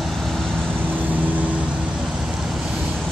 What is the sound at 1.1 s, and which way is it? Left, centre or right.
Vehicle, right.